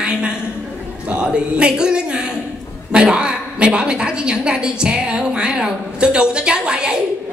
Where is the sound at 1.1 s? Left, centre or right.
Centre.